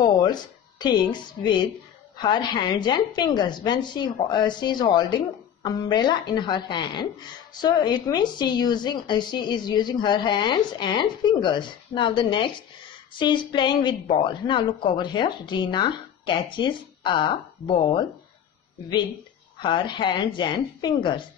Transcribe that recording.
Holds things with her hands and fingers. When she is holding umbrella in her hand, so it means she is using her hands and fingers. Now the next, she is playing with ball. Now look over here, Reena catches a ball with her hands and fingers.